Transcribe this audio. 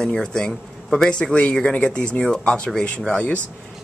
Linear thing. But basically, you're going to get these new observation values.